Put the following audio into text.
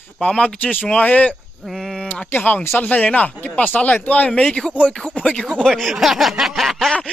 Pama kiche sunga hi, akihangsan lhai na, kipasal lhai, tua hi mei kikhup hoi, kikhup hoi, kikhup hoi.